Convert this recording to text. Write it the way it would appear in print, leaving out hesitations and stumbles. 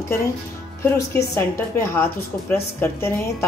करें, फिर उसके सेंटर पे हाथ उसको प्रेस करते रहें।